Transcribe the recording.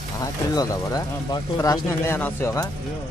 Aha, крыло da bor, a? Ha, боковой. Страшный yanasi yo'q, a? Yo'q.